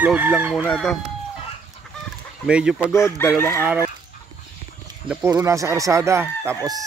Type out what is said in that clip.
Load lang muna ito. Medyo pagod, 2 araw na puro nasa karsada. Tapos